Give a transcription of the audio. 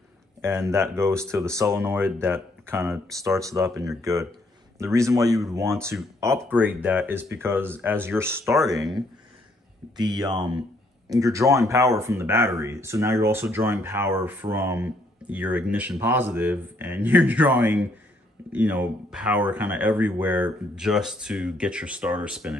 And that goes to the solenoid that kind of starts it up and you're good. The reason why you would want to upgrade that is because as you're starting, you're drawing power from the battery. So now you're also drawing power from your ignition positive, and you're drawing, you know, power kind of everywhere just to get your starter spinning.